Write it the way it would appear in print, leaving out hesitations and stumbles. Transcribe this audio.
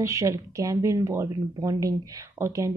Shell can be involved in bonding or can be